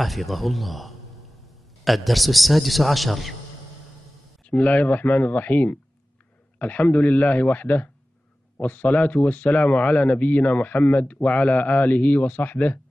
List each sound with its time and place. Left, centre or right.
0.0 s a man's voice: centre
4.5 s a man's voice: left